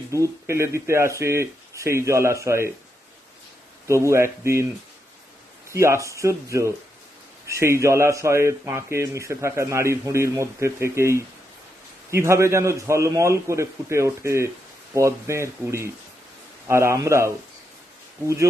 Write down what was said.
দুধ ফেলে দিতে আসে সেই জলাশয়ে। তবু একদিন কি আশ্চর্য, সেই জলাশয়ের পাঁকে মিশে থাকা নাড়ি ভুঁড়ির মধ্যে থেকেই কিভাবে যেন ঝলমল করে ফুটে ওঠে পদ্মের কুড়ি। আর আমরাও পুজো।